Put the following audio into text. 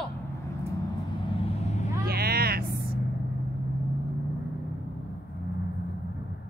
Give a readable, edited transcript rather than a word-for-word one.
Yes.